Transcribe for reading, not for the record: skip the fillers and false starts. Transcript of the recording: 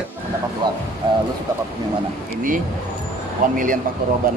Pendapat doang. Lu suka parfum yang mana? Ini One Million Paco Rabanne.